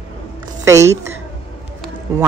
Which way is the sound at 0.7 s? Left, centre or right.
Centre.